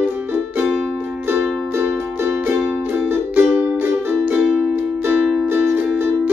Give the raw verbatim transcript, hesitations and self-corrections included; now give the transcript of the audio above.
(no speech)